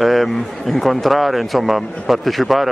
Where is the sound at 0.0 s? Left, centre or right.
Centre.